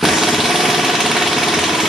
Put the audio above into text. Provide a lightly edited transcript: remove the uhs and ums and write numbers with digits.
(no speech)